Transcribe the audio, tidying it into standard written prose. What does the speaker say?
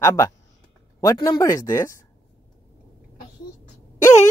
Abba, what number is this? 8. 8?